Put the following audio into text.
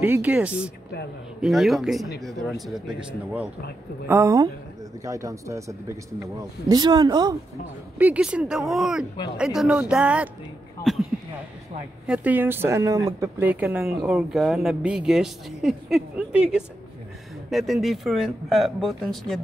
Biggest in Guy UK. The one said the biggest in the world. Uh-huh. The guy downstairs said the biggest in the world. This one, oh, biggest in the world. I don't know that. Ito yung sa ano, magpe-play ka ng organ na biggest. Biggest. Natin different buttons niya.